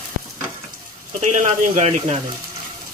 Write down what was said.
Saute lang natin yung garlic natin.